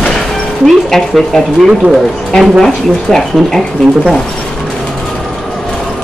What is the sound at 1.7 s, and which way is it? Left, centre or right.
Speech, centre.